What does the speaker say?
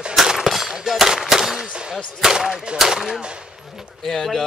I got the Greaves STI Guardian, and.